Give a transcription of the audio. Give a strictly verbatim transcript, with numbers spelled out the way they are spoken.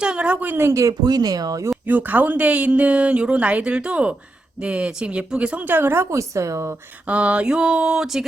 성장을 하고 있는 게 보이네요. 요, 요 가운데 있는 요런 아이들도 네, 지금 예쁘게 성장을 하고 있어요. 어, 요 지금.